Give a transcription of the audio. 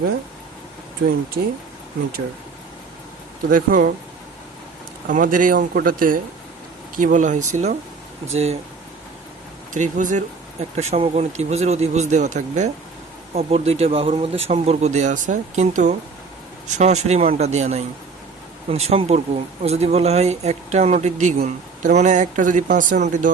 20 metre. তো দেখো, আমাদের এই অঙ্কটাতে কি বলা হয়েছিল যে ত্রিভুজের একটা সমকোণী ত্রিভুজের অতিভুজ দেওয়া থাকবে, অপর দুইটা বাহুর মধ্যে সম্পর্ক দেওয়া আছে, কিন্তু সরাসরি মানটা দেওয়া নাই। মানে সম্পর্ক যদি বলা হয় একটা অন্যটির দ্বিগুণ, তার মানে একটা যদি 5 অন্যটি 10।